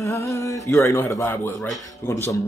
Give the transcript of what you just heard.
You already know how the vibe was, right? We're gonna do something.